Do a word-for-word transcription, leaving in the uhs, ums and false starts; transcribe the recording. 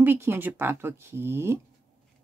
Um biquinho de pato aqui.